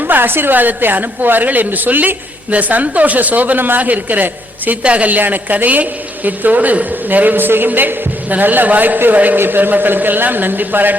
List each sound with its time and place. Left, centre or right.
0.0 s a man's voice: right
4.8 s a man's voice: right
5.0 s a man's voice: right
9.4 s a man's voice: right